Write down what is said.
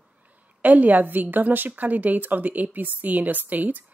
Earlier, the governorship candidate of the APC in the state,